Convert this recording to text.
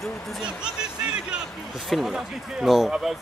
Je filme là. Non.